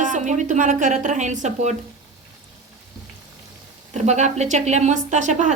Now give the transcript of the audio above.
मी बी तुम्हाला करत राहीन सपोर्ट. तर बघा, आपल्या चकल्या मस्त अशा.